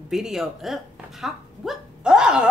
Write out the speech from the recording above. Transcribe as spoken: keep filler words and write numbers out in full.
Video up, pop, what up?